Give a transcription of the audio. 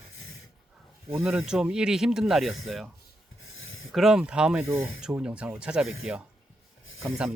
오늘은 좀 일이 힘든 날이었어요. 그럼 다음에도 좋은 영상으로 찾아뵐게요. 감사합니다.